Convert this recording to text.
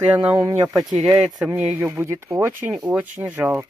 Если она у меня потеряется, мне ее будет очень-очень жалко.